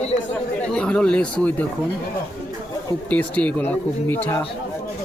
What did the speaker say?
এই হলো লেচু, দেখুন খুব টেস্টি এগুলা, খুব মিঠা।